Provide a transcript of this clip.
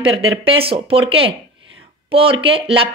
Perder peso. ¿Por qué? Porque la